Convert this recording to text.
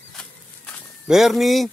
Bernie.